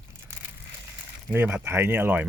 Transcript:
นี่ผัดไทยนี่อร่อย